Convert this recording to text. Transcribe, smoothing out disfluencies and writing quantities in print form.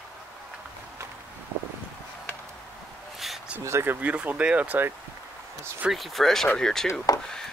Seems like a beautiful day outside. It's freaky fresh out here too.